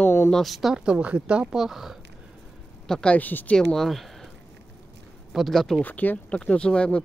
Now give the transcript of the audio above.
Но на стартовых этапах такая система подготовки, так называемой.